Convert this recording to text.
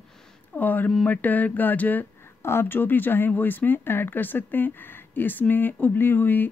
और मटर, गाजर, आप जो भी चाहें वो इसमें ऐड कर सकते हैं। इसमें उबली हुई।